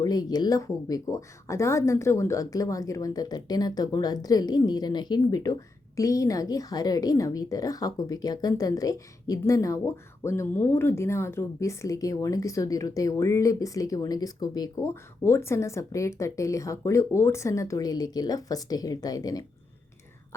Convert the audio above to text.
ಕೊಳೆ ಎಲ್ಲ ಹೋಗಬೇಕು. ಅದಾದ ನಂತರ ಒಂದು ಅಗಲವಾಗಿರುವಂಥ ತಟ್ಟೆನ ತಗೊಂಡು ಅದರಲ್ಲಿ ನೀರನ್ನು ಹಿಂಡ್ಬಿಟ್ಟು ಕ್ಲೀನಾಗಿ ಹರಡಿ ನಾವು ಈ ಥರ ಹಾಕೋಬೇಕು. ಯಾಕಂತಂದರೆ ಇದನ್ನ ನಾವು ಒಂದು 3 ದಿನ ಆದರೂ ಬಿಸಿಲಿಗೆ ಒಣಗಿಸೋದಿರುತ್ತೆ, ಒಳ್ಳೆ ಬಿಸಿಲಿಗೆ ಒಣಗಿಸ್ಕೋಬೇಕು. ಓಟ್ಸನ್ನು ಸಪ್ರೇಟ್ ತಟ್ಟೆಯಲ್ಲಿ ಹಾಕ್ಕೊಳ್ಳಿ. ಓಟ್ಸನ್ನು ತೊಳಿಲಿಕ್ಕೆಲ್ಲ ಫಸ್ಟೇ ಹೇಳ್ತಾ ಇದ್ದೇನೆ.